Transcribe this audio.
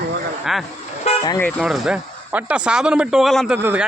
ಹಾಂ, ಹೆಂಗೈತೆ ನೋಡ್ರಿ. ಒಟ್ಟ ಸಾಧನ ಬಿಟ್ಟು ಹೋಗಲ್ಲ ಅಂತದ್ದು.